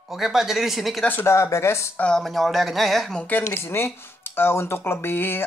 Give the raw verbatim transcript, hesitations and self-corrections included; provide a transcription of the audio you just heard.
Oke Pak, jadi di sini kita sudah beres uh, menyoldernya ya. Mungkin di sini uh, untuk lebih